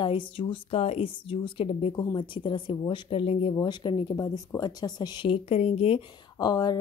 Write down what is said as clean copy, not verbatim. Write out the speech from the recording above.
इस जूस का। इस जूस के डब्बे को हम अच्छी तरह से वॉश कर लेंगे। वॉश करने के बाद इसको अच्छा सा शेक करेंगे और।